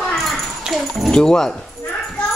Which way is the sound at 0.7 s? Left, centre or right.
Centre.